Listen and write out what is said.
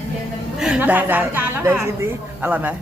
ได้ได้ สามจานแล้วค่ะ ได้ชิมดิอร่อยไหม